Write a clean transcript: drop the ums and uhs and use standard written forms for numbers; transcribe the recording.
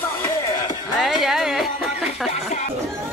Ay, ay, ay.